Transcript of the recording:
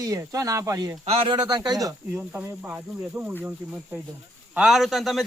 ચો ના પાડીએ. હા, રેડો, તને કહી દો. ઈયોન તમે બાજુ બેસો, હું ઈયોન કિંમત કહી દઉં. હારું, તને તમે.